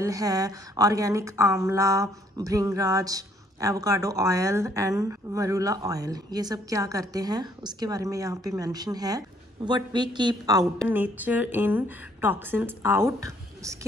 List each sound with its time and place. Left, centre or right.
0.0 s a woman's voice: centre